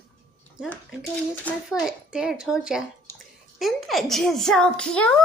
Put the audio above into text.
Nope, I'm going to use my foot. There, I told ya. Isn't that just so cute?